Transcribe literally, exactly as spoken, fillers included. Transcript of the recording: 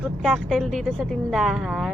Fruit cocktail dito sa tindahan.